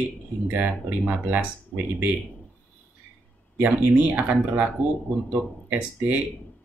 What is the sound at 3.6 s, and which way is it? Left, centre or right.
Speech, right.